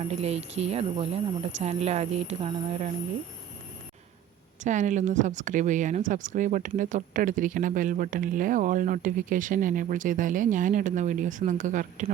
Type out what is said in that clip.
Like ചെയ്യുക. അതുപോലെ നമ്മുടെ ചാനൽ ആദ്യമായിട്ട് കാണുന്നവരാണെങ്കിൽ ചാനലൊന്ന് സബ്സ്ക്രൈബ് ചെയ്യാനും സബ്സ്ക്രൈബ് ബട്ടന്റെ തൊട്ടടുത്തിരിക്കുന്ന ബെൽ ബട്ടണിൽ all notification enable ചെയ്താലേ ഞാനിടുന്ന വീഡിയോസ് നിങ്ങൾക്ക് കറക്റ്റ്.